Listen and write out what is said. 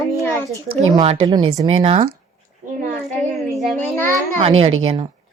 ఈ మాటలు నిజమేనా అని అడిగాను.